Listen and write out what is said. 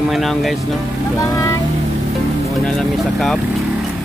Mga naong guys, no? So, muna lang mi sa cab.